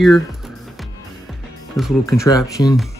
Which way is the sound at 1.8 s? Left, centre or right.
Centre.